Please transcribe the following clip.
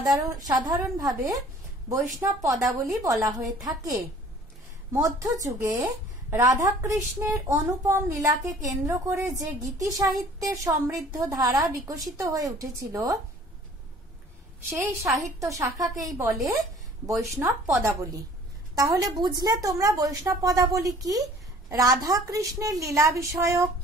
সাধারণভাবে বৈষ্ণব পদাবলী বলা হয়ে থাকে। মধ্যযুগে রাধাকৃষ্ণের অনুপম লীলাকে কেন্দ্র করে যে গীতি সাহিত্যের সমৃদ্ধ ধারা বিকশিত হয়ে উঠেছিল, সেই সাহিত্য শাখাকেই বলে বৈষ্ণব পদাবলী। তাহলে বুঝলে তোমরা বৈষ্ণব পদাবলী কি? রাধাকৃষ্ণের লীলা বিষয়ক।